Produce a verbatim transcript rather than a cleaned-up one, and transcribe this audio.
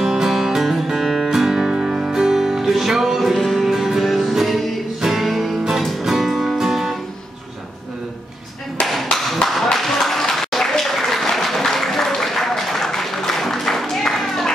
To show me the sea, sea. Scusate. Eh.